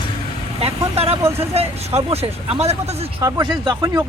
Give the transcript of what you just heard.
এখন তারা বলছে যে সর্বশেষ, আমাদের কথা হচ্ছে সর্বশেষ যখনই হোক।